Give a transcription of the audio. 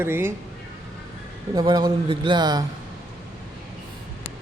Kinabahan ako nun bigla.